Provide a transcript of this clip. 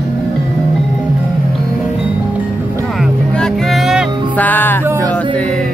Sak jose.